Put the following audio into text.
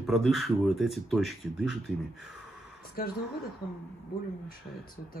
Продышивает эти точки, дышит ими. С каждым выдохом боль уменьшается. Вот так.